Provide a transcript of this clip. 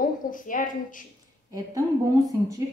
Bom confiar em ti. É tão bom sentir.